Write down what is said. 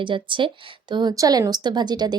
যাচ্ছে। তো চলেন উস্তে ভাজিটা।